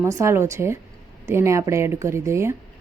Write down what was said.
મસાલો છે તેને આપણે એડ કરી દઈએ.